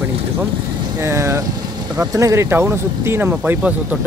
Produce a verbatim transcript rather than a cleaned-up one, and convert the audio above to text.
பண்ணிக்கிட்டு இருக்கோம். ரத்னகிரி டவுனை சுற்றி நம்ம பைபாஸ் தொட்ட.